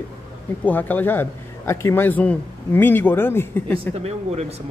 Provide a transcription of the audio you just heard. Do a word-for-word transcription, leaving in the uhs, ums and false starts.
empurrar que ela já abre. Aqui mais um mini gourami. Esse também é um gourami.